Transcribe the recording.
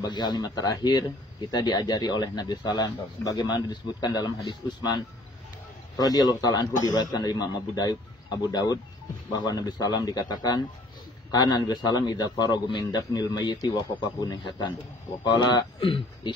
Bagi kalimat terakhir, kita diajari oleh Nabi Sallam sebagaimana disebutkan dalam hadis Utsman radhiyallahu taala anhu, diriwayatkan dari Imam Abu Daud bahwa Nabi Sallam dikatakan, kana Nabi Sallam idza faragu min dafnil mayyiti waqafa hunayhatan wa qala.